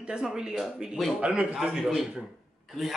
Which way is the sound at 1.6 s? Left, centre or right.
Centre.